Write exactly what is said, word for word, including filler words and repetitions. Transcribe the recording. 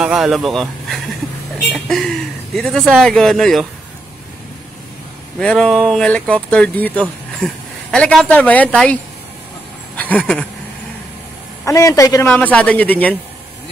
Kaalabok, oh. Dito to sa Hagonoy, oh. Merong helicopter dito. Helicopter ba yan, Tay? Ano yan, Tay? Pinamamasada nyo din yan?